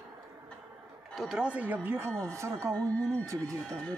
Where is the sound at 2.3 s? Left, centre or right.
Right.